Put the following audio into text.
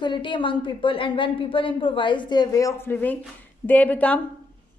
Equality among people, and when people improvise their way of living, they become.